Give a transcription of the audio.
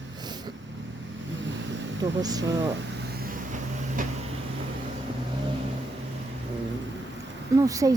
Того, що ну, все.